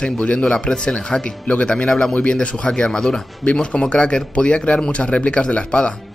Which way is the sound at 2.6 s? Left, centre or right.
Left.